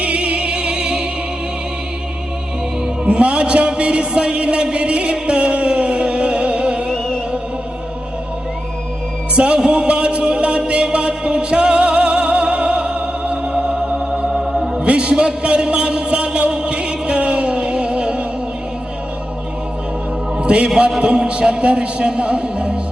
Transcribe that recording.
माझ्या विरसई नगरीत चहू बाजूला देवा तुझ्या विश्वकर्मांचा लौकिक, देवा तुमच्या दर्शनाला.